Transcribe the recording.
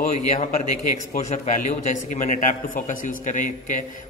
यहाँ पर देखिए एक्सपोजर वैल्यू, जैसे कि मैंने tap to focus use करके।